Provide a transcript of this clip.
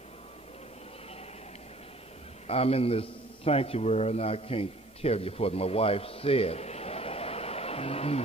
I'm in the sanctuary and I can't tell you what my wife said.